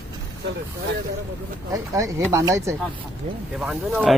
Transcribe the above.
हे बांधायचंय. हे बांधू ना.